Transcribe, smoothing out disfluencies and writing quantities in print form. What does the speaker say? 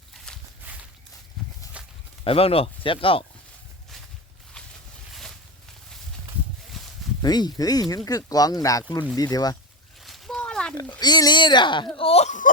ไปเบิ่งดูเสียเก้า เฮ้ยเฮ้ยมันคือกวางดากรุ่นดีเถอะวะ บ่ลัน อีหลีน่ะโอ้